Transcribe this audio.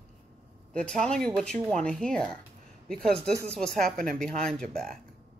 They're telling you what you want to hear because this is what's happening behind your back.